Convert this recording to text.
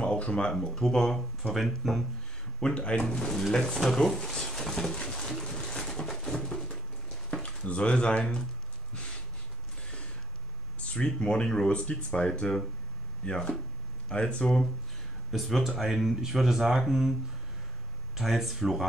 Auch schon mal im Oktober verwenden. Und ein letzter Duft soll sein Sweet Morning Rose, die zweite. Ja, also es wird ein, ich würde sagen, teils floral.